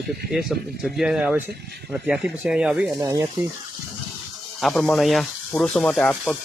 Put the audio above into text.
એ જગ્યાએ આવે છે અને ત્યાંથી પછી અહીંયા આવી અને અહીંયાથી આ પ્રમાણે અહીંયા પુરુષો માટે હાથ પગ.